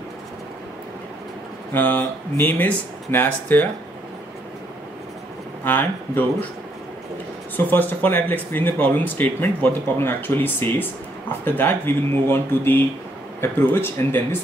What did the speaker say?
Name is Nastya and Door. So first of all, I will explain the problem statement, what the problem actually says. After that, we will move on to the approach and then the